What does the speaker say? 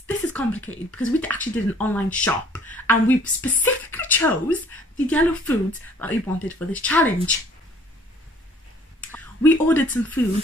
This is complicated because we actually did an online shop and we specifically chose the yellow foods that we wanted for this challenge. We ordered some food.